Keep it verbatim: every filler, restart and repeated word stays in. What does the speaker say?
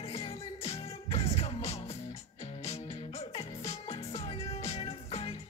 Heel until the brakes come off. And someone saw you in a fight.